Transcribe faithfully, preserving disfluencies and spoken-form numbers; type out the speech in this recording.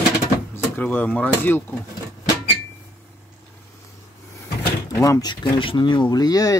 Закрываю морозилку. Лампочка, конечно, на него влияет.